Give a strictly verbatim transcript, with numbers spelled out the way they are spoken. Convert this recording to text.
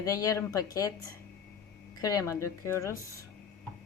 De yarım paket krema döküyoruz.